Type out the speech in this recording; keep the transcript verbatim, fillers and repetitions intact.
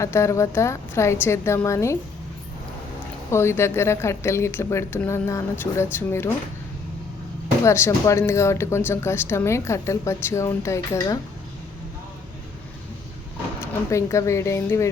ఆ తర్వాత ఫ్రై చేద్దామని పొయ్యి దగ్గర కట్టెలు ఇట్లా పెడుతున్నాను నాన్న, చూడొచ్చు మీరు. వర్షం పడింది కాబట్టి కొంచెం కష్టమే, కట్టెలు పచ్చిగా ఉంటాయి కదా. పెంక వేడైంది. వేడి.